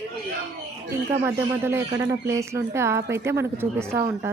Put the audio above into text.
ఇంకా మధ్య మధ్యలో ఎక్కడైనా ప్లేస్లు ఉంటే ఆపైతే మనకు చూపిస్తూ ఉంటారు.